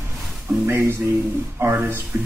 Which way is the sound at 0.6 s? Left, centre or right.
Right.